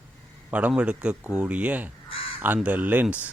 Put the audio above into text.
படம் எடுக்கக்கூடிய அந்த லென்ஸ்.